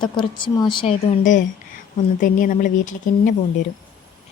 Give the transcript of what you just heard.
കുറച്ച് മോശമായതുകൊണ്ട് ഒന്ന് തന്നെ നമ്മൾ വീട്ടിലേക്ക് തന്നെ പോകേണ്ടി വരും.